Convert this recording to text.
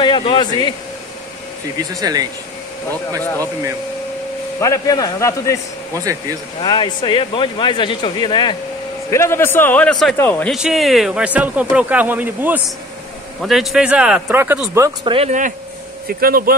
Aí a dose aí. Serviço excelente. Top, mas top mesmo. Vale a pena andar tudo isso? Com certeza. Ah, isso aí é bom demais a gente ouvir, né? Beleza, pessoal? Olha só então. O Marcelo comprou o carro, uma minibus, onde a gente fez a troca dos bancos para ele, né? Ficando o banco.